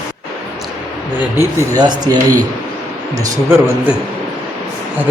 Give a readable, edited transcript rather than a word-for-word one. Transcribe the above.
இந்த பிபி ஜாஸ்தியாகி இந்த சுகர் வந்து. அது.